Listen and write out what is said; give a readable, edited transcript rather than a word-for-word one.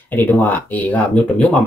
အဲ့ဒီတုန်းက AA က မြို့တစ်မြို့မှ